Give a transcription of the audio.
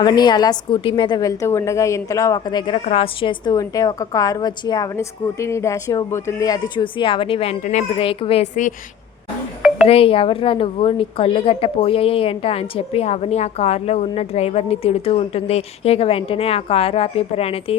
అవని అలా స్కూటీ మీద వెళ్తూ ఉండగా ఇంతలో ఒక దగ్గర క్రాస్ చేస్తూ ఉంటే ఒక కారు వచ్చి అవని స్కూటీని డాష్ ఇవ్వబోతుంది. అది చూసి అవని వెంటనే బ్రేక్ వేసి, రే ఎవర్రా నువ్వు, నీ కళ్ళు గట్ట పోయాయా ఏంటా అని చెప్పి అవని ఆ కారులో ఉన్న డ్రైవర్ని తిడుతూ ఉంటుంది. ఇక వెంటనే ఆ కారు ఆపి ప్రణతి.